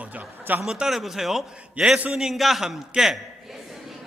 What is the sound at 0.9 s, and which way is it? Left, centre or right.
Speech, centre.